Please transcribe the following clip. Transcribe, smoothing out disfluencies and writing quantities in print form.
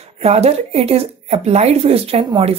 Rather, it is applied field strength modifier.